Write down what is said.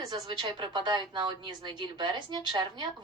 Зазвичай припадають на одні з неділь березня, червня.